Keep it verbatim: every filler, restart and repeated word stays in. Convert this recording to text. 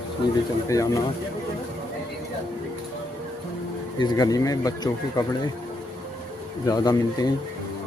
सीधे चलते जाना। इस गली में बच्चों के कपड़े ज़्यादा मिलते हैं।